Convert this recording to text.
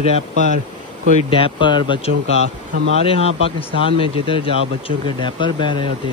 Wrapper, कोई diaper बच्चों का। हमारे यहाँ पाकिस्तान में जिधर जाओ बच्चों के डायपर बह रहे होते हैं।